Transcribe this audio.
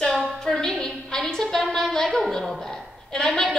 So for me, I need to bend my leg a little bit. And I might